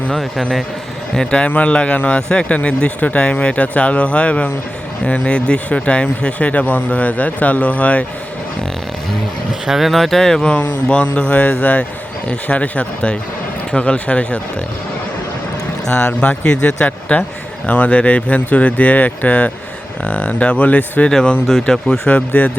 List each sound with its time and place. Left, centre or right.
0.1 s speech: centre
1.1 s a man's voice: centre
9.6 s speech: centre
10.5 s a man's voice: centre
15.9 s a man's voice: centre
21.1 s speech: centre
22.1 s a man's voice: left